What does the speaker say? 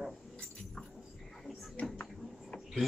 Can you